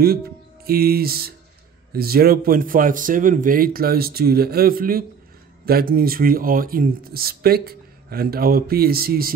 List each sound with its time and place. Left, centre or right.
0.7 s speech: right